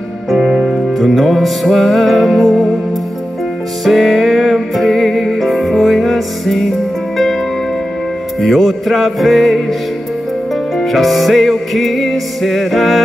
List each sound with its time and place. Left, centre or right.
0.3 s music: centre
3.8 s music: centre
8.4 s music: centre